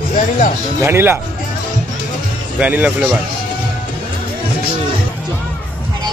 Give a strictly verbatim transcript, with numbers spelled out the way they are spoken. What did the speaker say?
Vanilla, vanilla, vanilla flavour.